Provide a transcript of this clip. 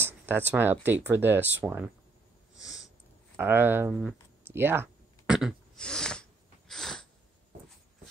That's my update for this one. Yeah.